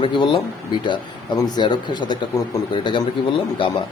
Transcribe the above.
আমরা কি বললাম? বিটা। এবং জেড অক্ষের সাথে একটা কোণ উৎপন্ন করে, এটাকে আমরা কি বললাম? গামা।